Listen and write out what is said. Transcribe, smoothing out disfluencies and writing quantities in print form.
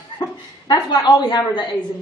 That's why all we have are the A's and